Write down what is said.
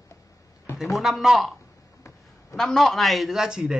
Thầy mua 5 nọ. 5 nọ này thực ra chỉ để.